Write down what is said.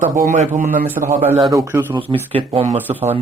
Bomba yapımında mesela haberlerde okuyorsunuz misket bombası falan.